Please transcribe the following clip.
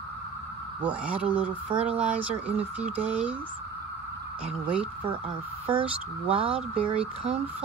We'll add a little fertilizer in a few days and wait for our first wild berry coneflower.